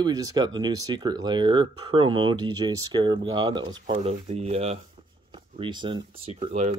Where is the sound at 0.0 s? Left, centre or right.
Centre.